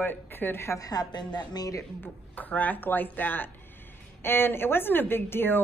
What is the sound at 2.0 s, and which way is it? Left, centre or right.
A woman's voice, left.